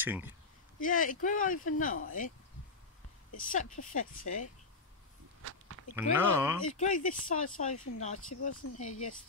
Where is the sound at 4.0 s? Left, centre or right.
Left.